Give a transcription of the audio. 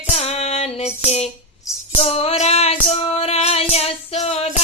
કાન છે. ગોરા ગોરા યશોદા.